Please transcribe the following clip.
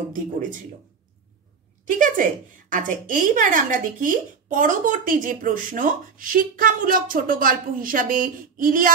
করেছিল। ঠিক আছে। আচ্ছা, এইবার আমরা দেখি পরবর্তী যে প্রশ্ন, শিক্ষামূলক ছোট গল্প হিসাবে ইলিয়া।